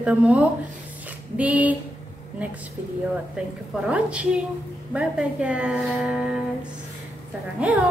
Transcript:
Ketemu di next video. Thank you for watching. Bye bye guys. Saranghaeyo.